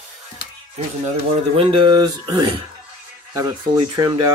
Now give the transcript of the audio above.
Here's another one of the windows. Haven't fully trimmed out.